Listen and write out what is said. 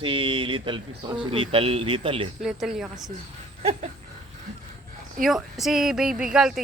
Si Little Piece. Kasi Little, Little eh. Little ya kasi. Yung, si Baby Girl,